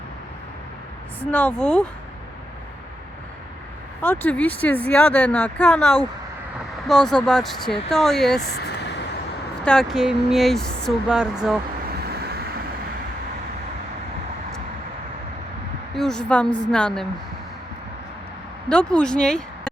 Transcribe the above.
Znowu. Oczywiście zjadę na kanał, bo zobaczcie, to jest w takim miejscu bardzo już Wam znanym. Do później.